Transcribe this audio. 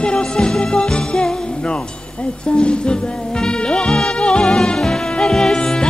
Sempre con te. No. È tanto bello, amore, resta.